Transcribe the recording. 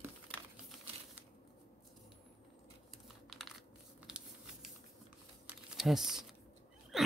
Hash.